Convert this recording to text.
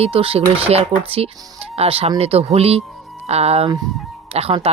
তো সেগুলো শেয়ার করছি। আর সামনে তো হোলি, এখন।